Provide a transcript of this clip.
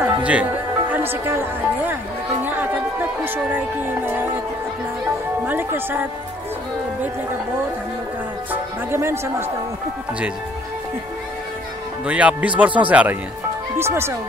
जी। आने से कल आ गया, लेकिन यहाँ आकर इतना खुश हो रहा है कि मैं अपना मालिक के साथ बैठने का बहुत हम लोग का भाग्यमान समझता हूँ। जी जी। तो ये आप 20 वर्षों से आ रही हैं? 20 वर्ष हो।